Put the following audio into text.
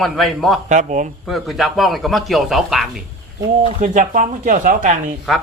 มันไว้บ่ ครับผม เพื่อขึ้นจากปล่องนี่ก็มาเกี่ยวเสากลางนี่ โอ้ ขึ้นจากปล่องมาเกี่ยวเสากลางนี่ ครับ